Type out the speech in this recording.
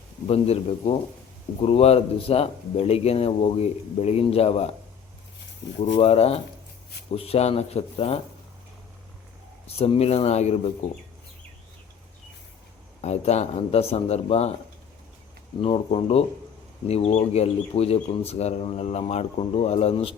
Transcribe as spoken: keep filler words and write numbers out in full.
ಬಂದಿರಬೇಕು. ಗುರುವಾರ ದಿವಸ ಬೆಳಿಗ್ಗೆನೇ ಹೋಗಿ, ಬೆಳಗಿನ ಜಾವ ಗುರುವಾರ ಪುಷ್ಯ ನಕ್ಷತ್ರ ಸಮ್ಮಿಲನ ಆಗಿರಬೇಕು, ಆಯಿತಾ? ಅಂಥ ಸಂದರ್ಭ ನೋಡಿಕೊಂಡು ನೀವು ಹೋಗಿ ಅಲ್ಲಿ ಪೂಜೆ ಪುನಸ್ಕಾರಗಳನ್ನೆಲ್ಲ ಮಾಡಿಕೊಂಡು ಅಲ್ಲಿ ಅನುಷ್ಠಾನ.